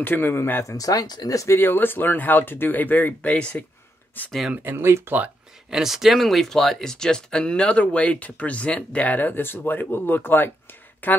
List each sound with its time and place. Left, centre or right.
0.0 s speech: left
0.7 s speech: left
1.3 s speech: left
1.6 s speech: left
4.6 s speech: right
5.7 s speech: centre; by 11.2 s left